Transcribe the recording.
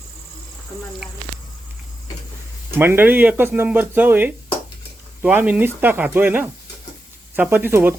मंडळी, एकच नंबर चव आहे. तो आम्ही निस्ता खातोय ना चपातीसोबत.